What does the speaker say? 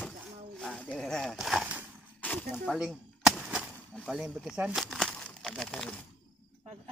Tak mau. Tak ada lah. Yang paling berkesan pagar taring.